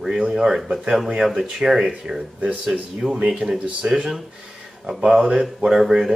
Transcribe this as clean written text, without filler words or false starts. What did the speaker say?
Really hard. But then we have the Chariot here. This is you making a decision about it, whatever it